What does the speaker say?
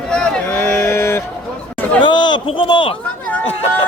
야, 보고마.